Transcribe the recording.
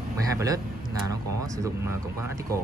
12 Plus là nó có sử dụng cổng quang optical.